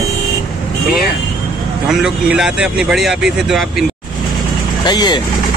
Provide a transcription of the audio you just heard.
तो हम लोग मिलाते हैं अपनी बड़ी आपी से, तो आप कहिए।